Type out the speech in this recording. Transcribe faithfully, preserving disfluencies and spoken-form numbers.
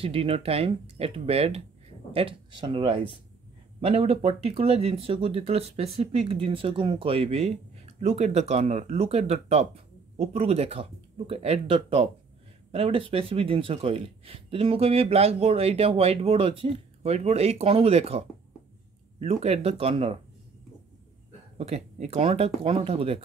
Dinner time, at bed, at sunrise. ମାନେ ଗୋଟେ particular ଜିନିଷକୁ ଯେତେବେଳେ ସ୍ପେସିଫିକ୍ ଜିନିଷକୁ ମୁଁ କହିବି, look at the corner, look at the top, ଉପରକୁ ଦେଖ, look at the top, ମାନେ ଗୋଟେ ସ୍ପେସିଫିକ୍ ଜିନିଷ କହିଲି। ଯଦି ମୁଁ କହିବି ବ୍ଲାକ୍ ବୋର୍ଡ଼, ଏଇଟା ହ୍ୱାଇଟ୍ ବୋର୍ଡ଼ ଅଛି, ହ୍ୱାଇଟ୍ ବୋର୍ଡ଼ ଏଇ କଣକୁ ଦେଖ, look at the corner, okay, ଏଇ କଣଟା କଣଟାକୁ ଦେଖ।